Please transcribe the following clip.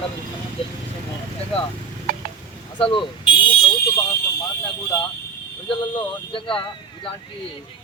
సంఘం జరిగిన విషయము నిజంగా అసలు ఎన్ని ప్రభుత్వ మారినా కూడా ప్రజలలో నిజంగా ఇలాంటి.